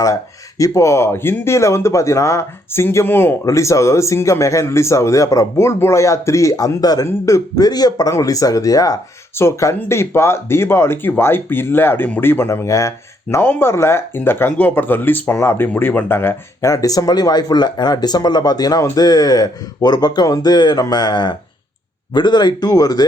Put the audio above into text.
இப்போது ஹிந்தியில் வந்து பார்த்தீங்கன்னா சிங்கமும் ரிலீஸ் ஆகுது, அதாவது சிங்கம் மெகைன் ரிலீஸ் ஆகுது, அப்புறம் பூல் புலையா 3, அந்த ரெண்டு பெரிய படங்கள் ரிலீஸ் ஆகுதுயா. ஸோ கண்டிப்பாக தீபாவளிக்கு வாய்ப்பு இல்லை அப்படின்னு முடிவு பண்ணவங்க நவம்பரில் இந்த கங்குவா படத்தை ரிலீஸ் பண்ணலாம் அப்படின்னு முடிவு பண்ணிட்டாங்க. ஏன்னா டிசம்பர்லேயும் வாய்ப்பு இல்லை. ஏன்னா டிசம்பரில் பார்த்தீங்கன்னா வந்து ஒரு பக்கம் வந்து நம்ம விடுதலை 2 வருது.